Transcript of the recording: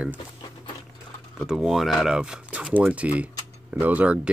But the 1 out of 20. And those are